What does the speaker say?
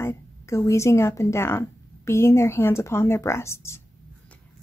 Go wheezing up and down, beating their hands upon their breasts.